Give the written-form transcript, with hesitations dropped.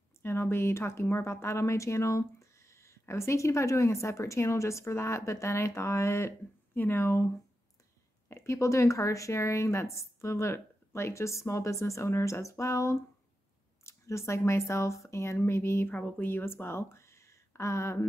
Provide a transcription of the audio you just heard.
And I'll be talking more about that on my channel. I was thinking about doing a separate channel just for that, but then I thought, you know, people doing car sharing, that's like just small business owners as well, just like myself and maybe probably you as well.